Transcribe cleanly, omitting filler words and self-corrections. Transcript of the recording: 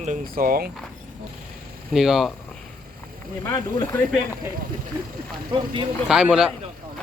12 นี่ก็ นี่มาดูเลยเป็นไง ปกติผม ขายหมดแล้ว